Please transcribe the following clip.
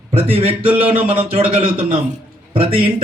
ప్రతి వ్యక్తుల్లోనూ మనం చూడగలుగుతున్నాం. ప్రతి ఇంట.